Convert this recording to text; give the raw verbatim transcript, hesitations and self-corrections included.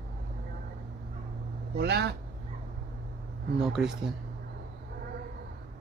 Hola. No, Cristian.